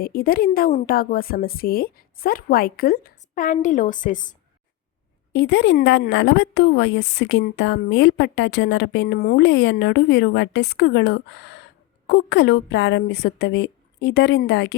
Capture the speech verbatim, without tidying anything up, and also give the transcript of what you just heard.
ಇದರಿಂದ ಉಂಟಾಗುವ ಸಮಸ್ಯೆಯೇ cervical spondylosis. ಇದರಿಂದ ನಲವತ್ತು ವಯಸ್ಸಿಗಿಂತ ಮೇಲ್ಪಟ್ಟ ಜನರ ಬೆನ್ನುಮೂಳೆಯ ನಡುವಿರುವ ಡಿಸ್ಕ್ಗಳು ಕುಗ್ಗಲು ಪ್ರಾರಂಭಿಸುತ್ತವೆ. ಇದರಿಂದಾಗಿ.